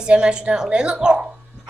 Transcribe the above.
Hemen şuradan alalım. Oh!